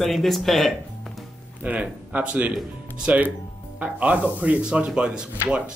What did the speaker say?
Selling this pair. No, absolutely. So I got pretty excited by this white.